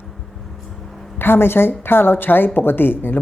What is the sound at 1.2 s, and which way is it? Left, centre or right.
A woman's voice, left.